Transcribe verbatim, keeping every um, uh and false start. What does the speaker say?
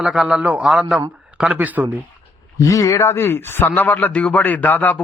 కళ్లల్లో ఆనందం కనిపిస్తుంది. ఈ ఏడాది సన్నవడ్ల దిగుబడి దాదాపు.